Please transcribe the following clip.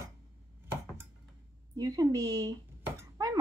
You can be, my